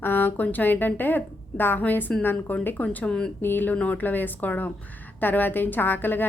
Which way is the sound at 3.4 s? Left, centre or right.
Left.